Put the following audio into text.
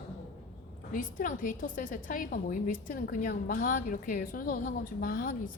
리스트랑 dataset의 차이가 뭐임? 리스트는 그냥 막 이렇게 순서 상관없이 막 있어.